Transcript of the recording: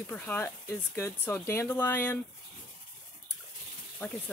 Super hot is good. So dandelion, like I said,